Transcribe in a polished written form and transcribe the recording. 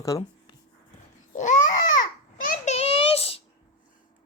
Bakalım. Ya bebiş.